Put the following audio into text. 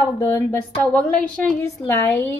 Doon, basta wag lang siyang slice.